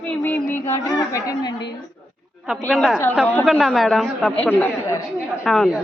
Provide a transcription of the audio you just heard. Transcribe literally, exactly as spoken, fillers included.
మీ మీ మీ గార్డెన్లో పెట్టండి. తప్పకుండా, తప్పకుండా మేడం, తప్పకుండా. అవును.